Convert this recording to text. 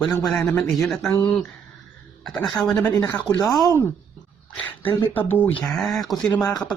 Walang-wala naman iyon at ang asawa naman ay nakakulong. Dahil may pabuya kung sino makakapag